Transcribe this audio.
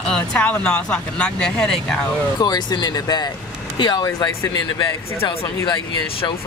Tylenol so I can knock that headache out. Corey sitting in the back. He always like sitting in the back. He tells him he like being chauffeur.